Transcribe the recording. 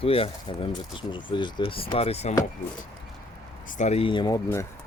Ja wiem, że ktoś może powiedzieć, że to jest stary samochód. Stary i niemodny.